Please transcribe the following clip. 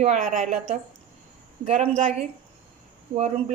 हिवाळा राहिला तर गरम जागी वरून.